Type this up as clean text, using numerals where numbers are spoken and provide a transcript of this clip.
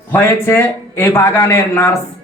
হয়েছে এই বাগানের নার্স।